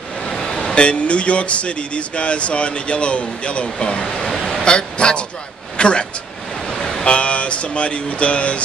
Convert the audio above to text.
In New York City, these guys are in the yellow car. Taxi driver. Correct. Somebody who does.